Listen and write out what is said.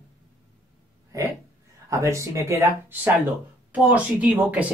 A ver si me queda saldo positivo, que